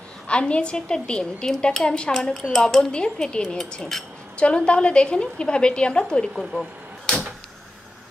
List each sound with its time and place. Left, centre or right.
0.3 s speech: left
2.9 s speech: centre